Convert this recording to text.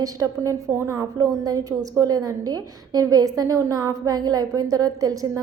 వేసేటప్పుడు నేను ఫోన్ ఆఫ్లో ఉందని చూసుకోలేదండి. నేను వేస్తూనే ఉన్న హాఫ్ బ్యాంగిల్ అయిపోయిన తర్వాత తెలిసింది.